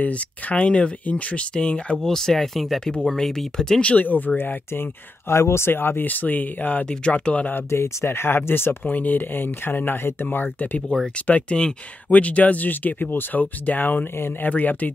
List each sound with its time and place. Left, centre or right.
0.0 s speech: left
2.0 s speech: centre
3.8 s speech: left
4.4 s speech: left
5.3 s speech: left
7.5 s speech: left
8.9 s speech: left